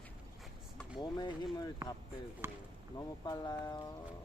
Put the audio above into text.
몸의 힘을 다 빼고 너무 빨라요.